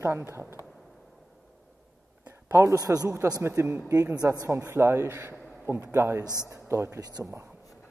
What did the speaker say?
Hat. Paulus versucht das mit dem Gegensatz von Fleisch und Geist deutlich zu machen.